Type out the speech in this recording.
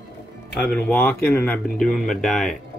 I've been walking and I've been doing my diet.